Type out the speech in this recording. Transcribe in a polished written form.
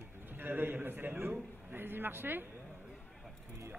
Clin d'œil à Pascal Lou. Allez-y, marchez.